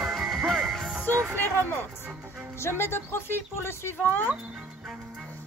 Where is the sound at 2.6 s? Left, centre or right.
Left.